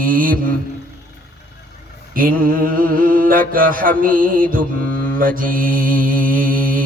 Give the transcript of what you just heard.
إنك حميد مجيد.